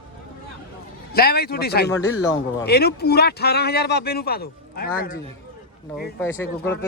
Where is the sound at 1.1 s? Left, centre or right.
Left.